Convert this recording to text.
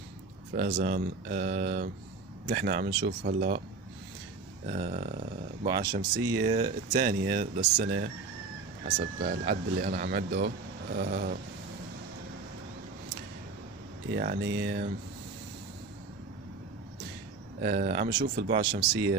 فإذا نحن عم نشوف هلا بقعة شمسية الثانية للسنة حسب العد اللي أنا عم عده. يعني عم نشوف البقعة الشمسية.